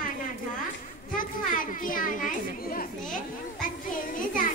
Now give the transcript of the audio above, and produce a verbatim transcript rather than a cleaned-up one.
आना था, थक हार के आना स्कूल से, पर खेलने जाना।